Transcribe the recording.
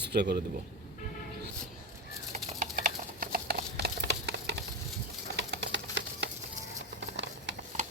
Spray করে দেব।